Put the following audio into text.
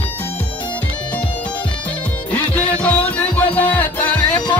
Ijitũ nĩngwendete wĩ.